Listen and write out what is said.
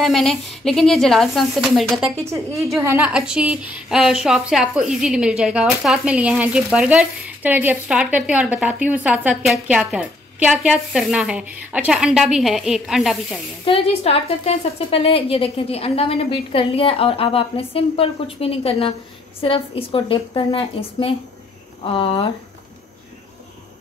है मैंने, लेकिन ये जलाल सन्स से भी मिल जाता है। किसी जो है ना अच्छी शॉप से आपको इजीली मिल जाएगा। और साथ में लिए हैं जी बर्गर। चलो जी अब स्टार्ट करते हैं और बताती हूँ साथ साथ क्या क्या क्या क्या क्या करना है। अच्छा अंडा भी है, एक अंडा भी चाहिए। चलो जी स्टार्ट करते हैं। सबसे पहले ये देखें जी अंडा मैंने बीट कर लिया है और अब आपने सिंपल कुछ भी नहीं करना, सिर्फ इसको डिप करना है इसमें और।